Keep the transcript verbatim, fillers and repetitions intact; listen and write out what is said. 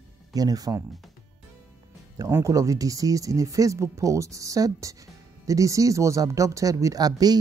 uniform. The uncle of the deceased, in a Facebook post, said the deceased was abducted with a baby.